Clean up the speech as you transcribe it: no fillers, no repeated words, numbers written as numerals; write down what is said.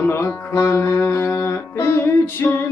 Çanakkale.